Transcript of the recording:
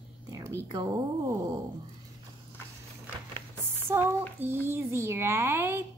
There we go. So easy, right?